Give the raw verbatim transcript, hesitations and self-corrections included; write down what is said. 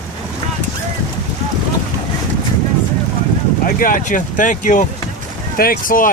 I got you. Thank you. Thanks a lot.